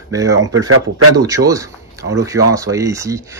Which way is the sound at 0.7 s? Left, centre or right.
Right.